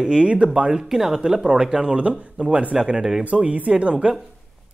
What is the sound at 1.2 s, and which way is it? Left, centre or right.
Speech, right.